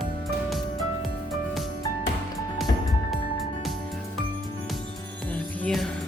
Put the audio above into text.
Так, є.